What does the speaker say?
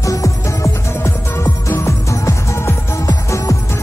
(no speech)